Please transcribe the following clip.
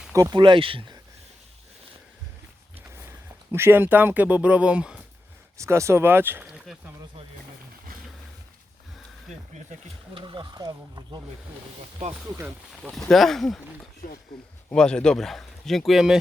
Copulation. Musiałem tamkę bobrową skasować. Ja też tam rozwaliłem jeden. Ty, tu jest jakiś kurwa staw ogrodzony, kurwa. Pastuchem. Tak? Siatką. Uważaj, dobra. Dziękujemy.